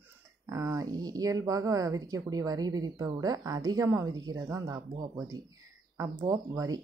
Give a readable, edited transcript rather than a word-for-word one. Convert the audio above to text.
இயல்பாக விதிக்கக்கூடிய வரி விதிப்பை விட அதிகமாக விதிக்கிறது தான் அந்த அப்வாப் வரி.